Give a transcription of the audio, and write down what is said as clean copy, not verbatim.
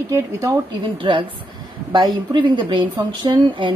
Without even drugs by improving the brain function and